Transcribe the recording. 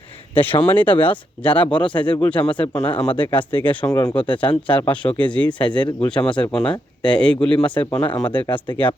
তাই সম্মানিত ব্যাস, যারা বড় সাইজের গুলশা মাছের পোনা আমাদের কাছ থেকে সংগ্রহ করতে চান, 400-500 কেজি সাইজের গুলশা মাছের পোনা, তাই এইগুলি মাছের পোনা আমাদের কাছ থেকে।